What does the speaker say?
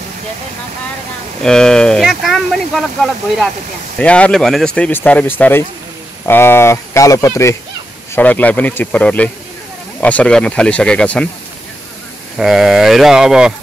ए। त्यहाँ काम पनि गलत गलत भइरहेको छ त्यहाँ। यहाँहरूले भने जस्तै बिस्तारै बिस्तारै कालोपत्रे सडकलाई पनि टिप्परहरूले असर गर्न थालिसकेका छन्। र अब।